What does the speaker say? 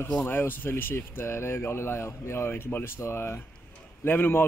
Korona er jo selvfølgelig kjipt, det er jo vi alle lei av. Vi har jo egentlig bare lyst til å leve normalt.